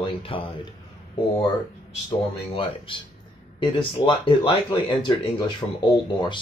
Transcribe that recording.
Tide or storming waves. It likely entered English from Old Norse.